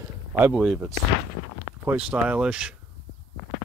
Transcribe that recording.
I believe it's quite stylish.